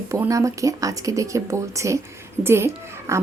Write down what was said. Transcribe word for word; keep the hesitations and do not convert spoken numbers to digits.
বোন আমাকে আজকে দেখে বলছে যে।